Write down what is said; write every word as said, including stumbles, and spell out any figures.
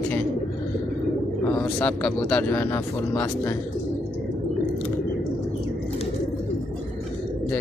देखें और सब कबूतर जो है ना फुल मस्त हैं।